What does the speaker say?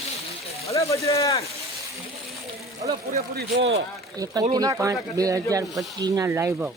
અલે બજરંગ, અલે પૂરેપૂરી જો. 31/5/2025ના લાઈવ ભાવ.